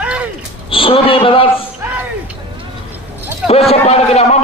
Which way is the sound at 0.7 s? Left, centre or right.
Centre.